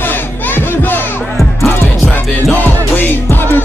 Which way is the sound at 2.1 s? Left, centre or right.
Left.